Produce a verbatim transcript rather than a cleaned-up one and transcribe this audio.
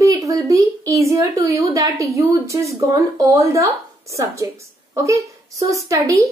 It will be easier to you that you just gone all the subjects. Okay, so study.